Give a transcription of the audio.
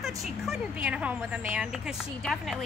That she couldn't be in a home with a man, because she definitely